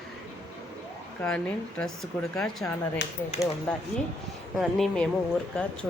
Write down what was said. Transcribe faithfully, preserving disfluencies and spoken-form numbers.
కానీ డ్రెస్ కూడా చాలా రేట్లు అయితే ఉన్నాయి. అన్నీ మేము ఊరిక.